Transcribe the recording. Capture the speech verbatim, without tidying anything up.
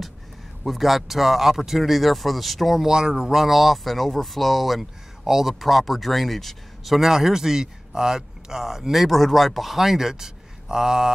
We've got uh, opportunity there for the stormwater to run off and overflow and all the proper drainage. So now here's the uh, uh, neighborhood right behind it. Uh,